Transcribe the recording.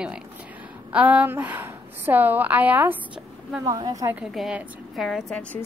Anyway, so I asked my mom if I could get ferrets, and she